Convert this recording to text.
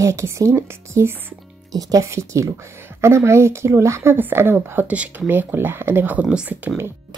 كيسين، الكيس يكفي كيلو. أنا معايا كيلو لحمه، بس أنا ما بحطش الكمية كلها، أنا باخد نص الكمية.